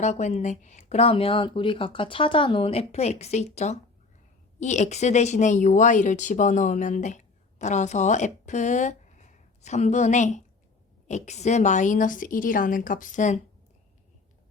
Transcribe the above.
라고 했네. 그러면 우리가 아까 찾아놓은 fx 있죠? 이 x 대신에 요 y를 집어넣으면 돼. 따라서 f 3분의 x-1이라는 값은